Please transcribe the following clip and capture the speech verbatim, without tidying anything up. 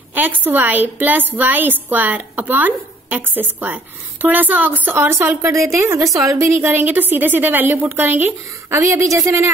X y plus y square upon x square. थोड़ा सा और सॉल्व कर देते हैं, अगर सॉल्व भी नहीं करेंगे तो सीधे सीधे वैल्यू पुट करेंगे। अभी अभी जैसे मैंने।